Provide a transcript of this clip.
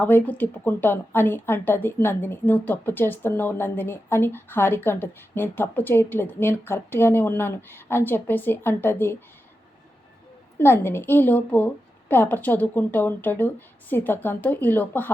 వైపు తిప్పుకుంటాను అని అంటది నందిని. నువ్వు తప్పు చేస్తున్నావు నందిని అని హారిక అంటది. నేను తప్పు చేయట్లేదు, నేను కరెక్ట్గానే ఉన్నాను అని చెప్పేసి అంటది నందిని. ఈలోపు పేపర్ చదువుకుంటూ ఉంటాడు సీతాకాంత్. ఈలోపు.